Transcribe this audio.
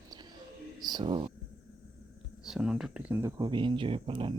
So so নাটকটি কিন্তু খুবই এনজয়েবল।